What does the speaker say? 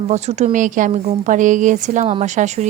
ছোটো মেয়েকে আমি ঘুম পাড়িয়ে গিয়েছিলাম। আমার শাশুড়ি।